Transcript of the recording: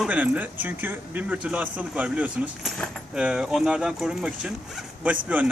Çok önemli çünkü bin bir türlü hastalık var biliyorsunuz. Onlardan korunmak için basit bir önlem.